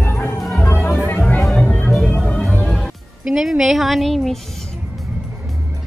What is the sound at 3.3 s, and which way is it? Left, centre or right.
Speech, centre.